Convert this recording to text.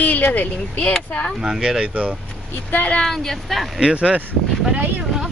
De limpieza. Manguera y todo. Y tarán, ya está. Y eso es. Y para irnos.